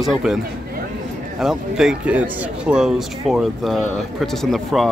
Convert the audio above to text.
Is open. I don't think it's closed for the Princess and the Frog.